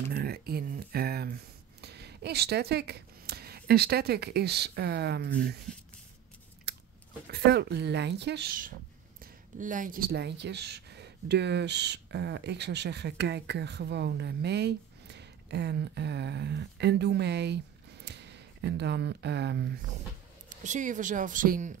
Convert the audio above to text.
In static. En static is veel lijntjes. Lijntjes, lijntjes. Dus ik zou zeggen, kijk gewoon mee. En doe mee. En dan zul je vanzelf zien.